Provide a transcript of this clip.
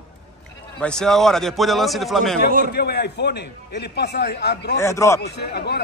Vai ser a hora, depois do lance do Flamengo. O teu é iPhone, ele passa a drop. AirDrop. Você agora.